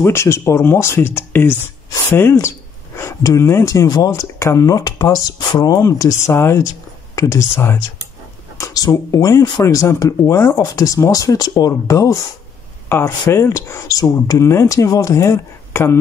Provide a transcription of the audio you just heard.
Switches or MOSFET is failed, the 19 volt cannot pass from this side to this side. So when, for example, one of these MOSFETs or both are failed, so the 19 volt here cannot.